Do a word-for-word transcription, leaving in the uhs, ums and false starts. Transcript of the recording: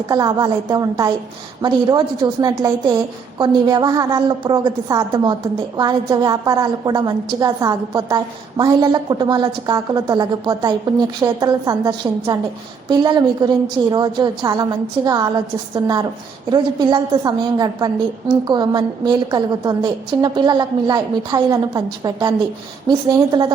లాభాలు అయితే ఉంటాయి. మరి ఈరోజు చూసినట్లయితే కొన్ని వ్యవహారాల్లో పురోగతి సాధ్యమవుతుంది. వాణిజ్య వ్యాపారాలు కూడా మంచిగా సాగిపోతాయి. మహిళల కుటుంబంలో చికాకులు తొలగిపోతాయి. పుణ్యక్షేత్రాలు సందర్శించండి. పిల్లలు మీ గురించి ఈరోజు చాలా మంచిగా ఆలోచిస్తున్నారు. ఈరోజు పిల్లలతో సమయం గడపండి, ఇంకో మేలు కలుగుతుంది. చిన్న పిల్లలకు మిఠాయి మిఠాయిలను పంచిపెట్టండి. మీ స్నేహితులతో.